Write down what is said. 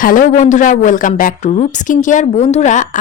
Hello বন্ধুরা, welcome back to Roop skin care. বন্ধুরা,